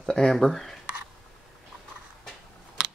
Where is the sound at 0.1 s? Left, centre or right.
Left.